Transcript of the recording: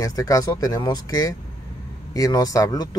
En este caso tenemos que irnos a Bluetooth.